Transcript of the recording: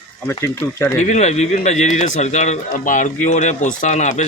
અમે ચીમકી ઉચ્ચારીએ. બિપિનભાઈ, જે રીતે સરકાર બાળકીઓને પ્રોત્સાહન આપે.